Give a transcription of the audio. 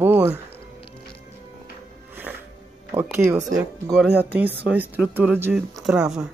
Boa. Ok, você agora já tem sua estrutura de trava.